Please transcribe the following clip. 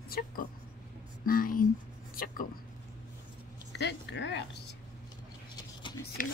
Circle. Line, circle. Good girls. Let's see.